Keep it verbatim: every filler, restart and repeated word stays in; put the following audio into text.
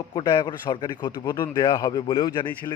লক্ষ টাকা করে সরকারি ক্ষতিপূরণ দেওয়া হবে বলেও জানিয়েছিলেন।